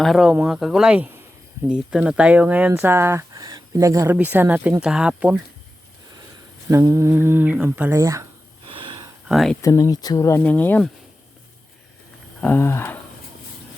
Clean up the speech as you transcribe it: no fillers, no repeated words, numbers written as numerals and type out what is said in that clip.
Araw mga kagulay. Dito na tayo ngayon sa pinagharbisan natin kahapon ng ampalaya. Ito nang itsura niya ngayon.